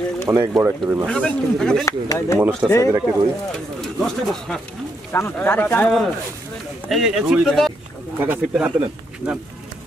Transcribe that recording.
অনেক বড় একটা রুই মাছ, মনস্টার সাইজের একটা রুই। কাকা সিটটা হাতে নেন।